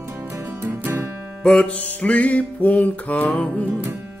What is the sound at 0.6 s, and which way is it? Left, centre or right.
Music, right.